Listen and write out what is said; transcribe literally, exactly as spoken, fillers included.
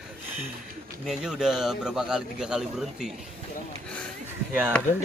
Ini aja udah berapa kali, tiga kali berhenti. Ya.